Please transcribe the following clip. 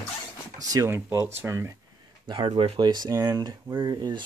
Sealing bolts from the hardware place. And where is